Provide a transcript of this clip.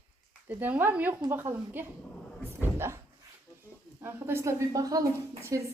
Dedem var mı yok mu bakalım gel. Bismillah. Arkadaşlar bir bakalım içerisi.